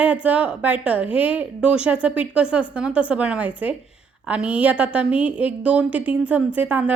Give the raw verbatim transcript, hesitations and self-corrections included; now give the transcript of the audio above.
ह्याचं बॅटर हे डोशाचं पीठ कसं असतं ना तसं बनवायचं आहे. आणि यात आता मी एक दोन ते तीन चमचे तांदळा.